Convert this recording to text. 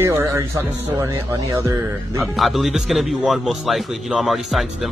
Or are you talking to any other league? I believe it's going to be one, most likely. You know, I'm already signed to them.